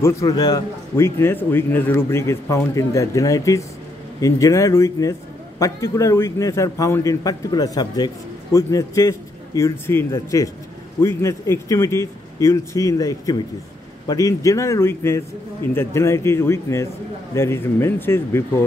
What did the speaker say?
Go through the weakness. Weakness rubric is found in the generalities. In general weakness, particular weakness are found in particular subjects. Weakness chest, you will see in the chest. Weakness extremities, you will see in the extremities. But in general weakness, in the generalities weakness, there is menses before.